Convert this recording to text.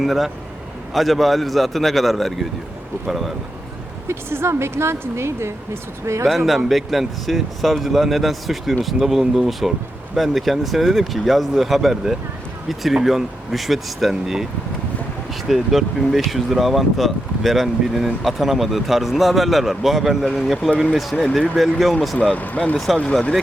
Lira. Acaba Ali Rıza Atı ne kadar vergi ödüyor bu paralardan? Peki sizden beklenti neydi Mesut Bey? Acaba? Benden beklentisi savcılığa neden suç duyurusunda bulunduğumu sordu. Ben de kendisine dedim ki yazdığı haberde 1 trilyon rüşvet istendiği, işte 4500 lira avanta veren birinin atanamadığı tarzında haberler var. Bu haberlerin yapılabilmesi için elde bir belge olması lazım. Ben de savcılığa direkt